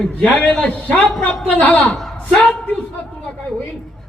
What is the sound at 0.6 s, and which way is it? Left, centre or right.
A man's voice, centre.